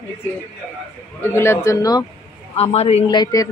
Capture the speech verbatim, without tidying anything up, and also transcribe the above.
এই যে এগুলার জন্য আমার রিং লাইটের।